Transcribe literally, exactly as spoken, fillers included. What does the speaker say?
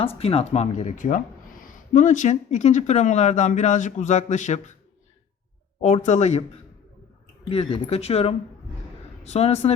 Pin atmam gerekiyor. Bunun için ikinci premolardan birazcık uzaklaşıp ortalayıp bir delik açıyorum. Sonrasında